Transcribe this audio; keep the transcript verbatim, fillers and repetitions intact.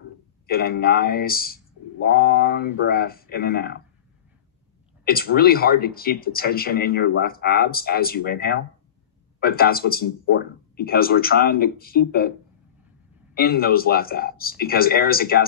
Get a nice long breath in and out. It's really hard to keep the tension in your left abs as you inhale, but that's what's important because we're trying to keep it in those left abs because air is a gas.